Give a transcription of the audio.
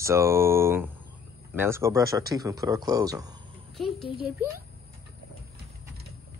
So, man, let's go brush our teeth and put our clothes on.